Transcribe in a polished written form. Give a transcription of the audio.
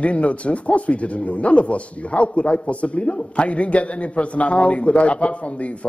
Didn't know too? Of course we didn't know. None of us knew. How could I possibly know? And you didn't get any personal money apart from the